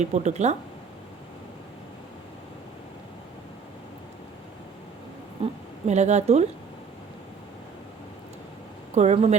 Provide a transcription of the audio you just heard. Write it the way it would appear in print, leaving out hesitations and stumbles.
போட்டுக்கலாம். மிளகாத்தூள், குழம்பு.